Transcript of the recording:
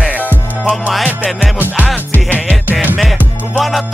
Homma etenee, mut älä siihen eteen mee. Kun vanhat.